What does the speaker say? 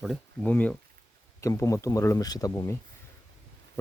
ನೋಡಿ, ಭೂಮಿಯು ಕೆಂಪು ಮತ್ತು ಮರಳು ಮಿಶ್ರಿತ ಭೂಮಿ.